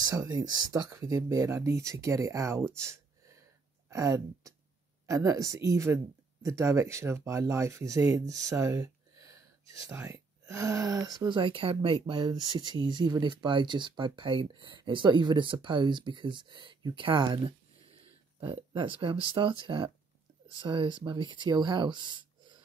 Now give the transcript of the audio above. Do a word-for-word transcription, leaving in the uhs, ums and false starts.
Something's stuck within me and I need to get it out. And, and that's even the direction of my life is in. So just like, ah, I suppose I can make my own cities, even if by just by paint. It's not even a suppose, because you can. But that's where I'm starting at. So it's my rickety old house.